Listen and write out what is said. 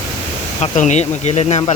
พักตรงนี้เมื่อกี้เล่นน้ำไป